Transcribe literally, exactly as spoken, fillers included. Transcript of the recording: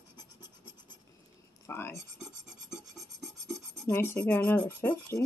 Five. Nice, I got another fifty.